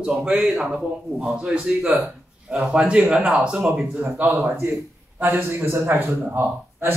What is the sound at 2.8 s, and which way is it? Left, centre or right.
A man's voice, centre.